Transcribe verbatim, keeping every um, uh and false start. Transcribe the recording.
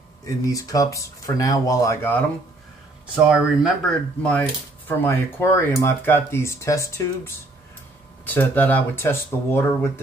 in these cups for now while I got them. So I remembered my for my aquarium, I've got these test tubes to, that I would test the water with the